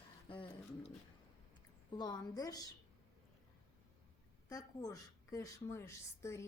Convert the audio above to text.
Ландиш, також кишмиш.